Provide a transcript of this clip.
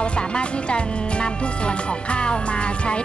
เราสามารถที่จะนำทุกส่วนของข้าวมาใช้